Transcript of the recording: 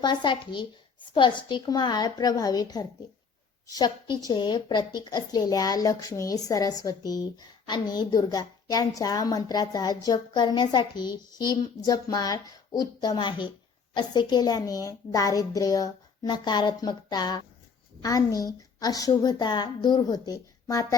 जपासाठी स्फटिक माळ प्रभावी ठरते. शक्तीचे प्रतीक असलेल्या लक्ष्मी, सरस्वती आणि दुर्गा यांच्या मंत्राचा जप करण्यासाठी ही जपमाळ उत्तम आहे. असे केल्याने दारिद्र्य, नकारात्मकता आणि अशुभता दूर होते. माता.